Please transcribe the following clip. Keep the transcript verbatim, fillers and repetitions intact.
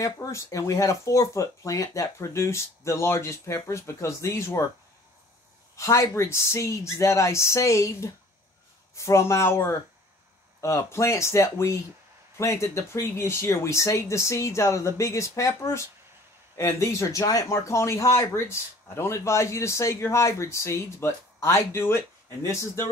Peppers, and we had a four foot plant that produced the largest peppers because these were hybrid seeds that I saved from our uh, plants that we planted the previous year. We saved the seeds out of the biggest peppers, and these are giant Marconi hybrids. I don't advise you to save your hybrid seeds, but I do it, and this is the